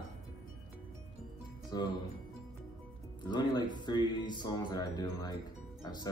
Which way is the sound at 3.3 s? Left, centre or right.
Centre.